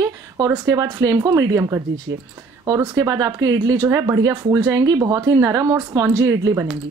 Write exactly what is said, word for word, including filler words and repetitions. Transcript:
और उसके बाद फ्लेम को मीडियम कर दीजिए और उसके बाद आपकी इडली जो है बढ़िया फूल जाएंगी, बहुत ही नरम और स्पॉन्जी इडली बनेगी।